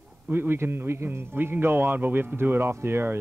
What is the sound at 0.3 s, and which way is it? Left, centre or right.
A man's voice, right.